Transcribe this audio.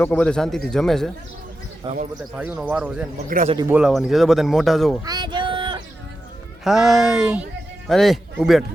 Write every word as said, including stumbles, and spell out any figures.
લોકો બધા શાંતિથી જમે છે. અમારા બધા ભાઈઓનો વારો છે ને મગડા સટી બોલાવવાની છે. તો બધાને મોઢા જોવો. હાય, અરે ઉબેટ.